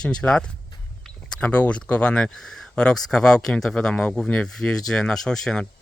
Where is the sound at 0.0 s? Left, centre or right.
Centre.